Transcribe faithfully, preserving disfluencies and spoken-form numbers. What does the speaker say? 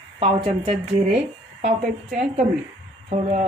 पाव चमचा जिरे, पावपेक्षा कमी थोडं.